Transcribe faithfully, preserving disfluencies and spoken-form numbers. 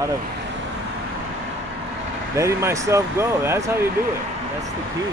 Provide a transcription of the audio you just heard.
Of letting myself go. That's how you do it. That's the key.